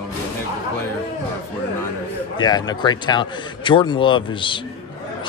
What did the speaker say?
Going to be a heck of a player for the Niners. Yeah, and a great talent. Jordan Love is.